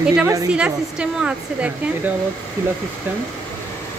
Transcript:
এটা আবার সিলা সিস্টেমও আছে দেখেন। এটা আবার সিলা সিস্টেম।